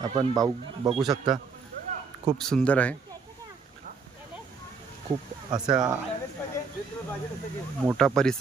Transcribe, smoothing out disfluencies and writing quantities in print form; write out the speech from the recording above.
आपण बघू शकता, खूप सुंदर आहे. खूप असा मोठा परिसर.